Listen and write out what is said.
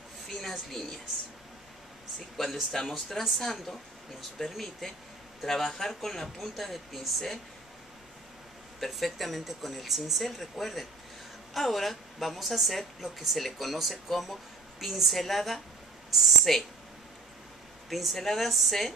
Finas líneas, ¿sí? Cuando estamos trazando nos permite trabajar con la punta del pincel perfectamente con el cincel, recuerden. Ahora vamos a hacer lo que se le conoce como pincelada C. Pincelada C.